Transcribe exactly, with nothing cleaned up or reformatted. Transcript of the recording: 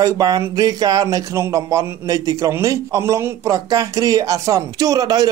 ត្រូវបានរាយការណ៍នៅក្នុងតំបន់នៃទីក្រុងនេះអំឡុងប្រកាសគ្រាអាសន្នព្យុះរដូវ។